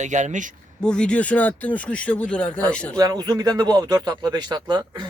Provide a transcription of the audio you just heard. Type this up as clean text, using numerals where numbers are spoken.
Gelmiş. Bu videosunu attığımız kuş da budur arkadaşlar. Yani uzun giden de bu abi. 4 takla 5 takla.